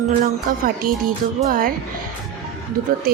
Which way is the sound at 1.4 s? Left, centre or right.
Right.